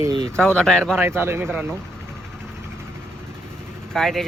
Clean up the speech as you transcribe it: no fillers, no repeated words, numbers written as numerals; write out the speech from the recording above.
14 tyre भरायला चालू आहे मित्रांनो. काय त्याच्या.